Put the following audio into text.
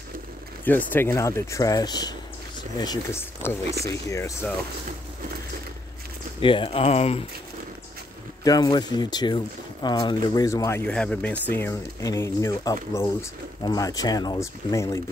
Just taking out the trash, as you can clearly see here. So yeah, done with YouTube. The reason why you haven't been seeing any new uploads on my channel is mainly